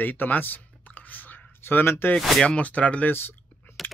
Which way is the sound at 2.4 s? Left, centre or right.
Left.